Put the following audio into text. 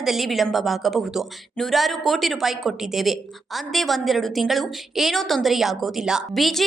ವಿಳಂಬವಾಗಬಹುದು. ನೂರಾರು ಕೋಟಿ ರೂಪಾಯಿ ಕೊಟ್ಟಿದ್ದೇವೆ. ಅಂತೆ ಒಂದೆರಡು ತಿಂಗಳು ಏನೂ ತೊಂದರೆಯಾಗೋದಿಲ್ಲ.